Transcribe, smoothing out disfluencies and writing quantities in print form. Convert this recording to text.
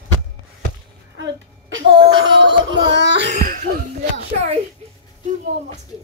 Oh my God. Sorry. Do more muscular.